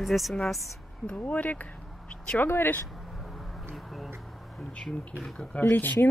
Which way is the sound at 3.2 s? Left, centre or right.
Centre.